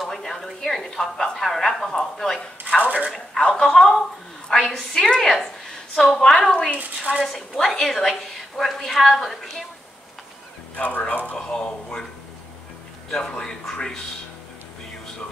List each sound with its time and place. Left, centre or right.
0.0 s a woman's voice: centre
10.8 s speech: left
11.3 s a woman's voice: centre
13.1 s a woman's voice: centre